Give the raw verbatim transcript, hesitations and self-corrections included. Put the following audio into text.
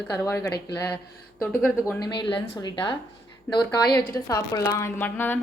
கருவாடு கிடைக்கல, தொட்டுக்கிறதுக்கு ஒன்றுமே இல்லைன்னு சொல்லிட்டா. இந்த ஒரு காயை வச்சுட்டு சாப்பிட்லாம், இது மட்டும் தான்.